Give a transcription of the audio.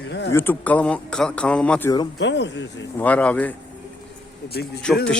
YouTube kanalıma atıyorum. Var mı? Var abi. Çok teşekkür.